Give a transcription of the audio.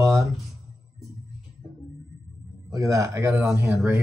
On. Look at that. I got it on hand right here.